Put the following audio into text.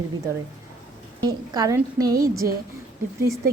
ভিতরে। কারেন্ট নেই যে ডিপ ফ্রিজ থেকে।